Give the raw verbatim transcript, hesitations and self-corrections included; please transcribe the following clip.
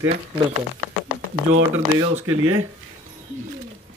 हैं। बिल्कुल। जो ऑर्डर देगा उसके लिए।